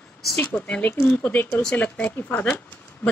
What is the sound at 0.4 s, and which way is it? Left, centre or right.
Speech, left.